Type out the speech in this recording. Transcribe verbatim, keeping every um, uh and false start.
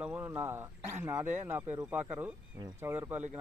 నా నాదే నా పేరు ఉపాకరు, చౌదరిపల్లి.